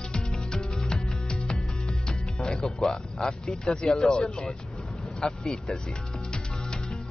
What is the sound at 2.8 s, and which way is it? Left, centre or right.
Speech, centre.